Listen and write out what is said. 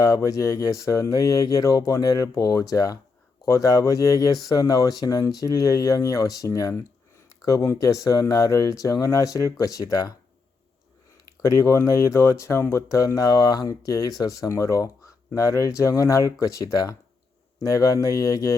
아버지에게서 너희에게로 보낼 보호자, 곧 아버지에게서 나오시는 진리의 영이 오시면 그분께서 나를 증언하실 것이다. 그리고 너희도 처음부터 나와 함께 있었으므로 나를 증언할 것이다. 내가 너희에게